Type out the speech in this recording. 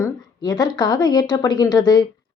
எதற்காக ஏற்றப்படுகின்றது?